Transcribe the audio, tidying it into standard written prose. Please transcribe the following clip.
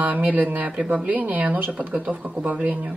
Медленное прибавление, и оно же подготовка к убавлению.